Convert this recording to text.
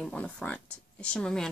On the front. Shimmerman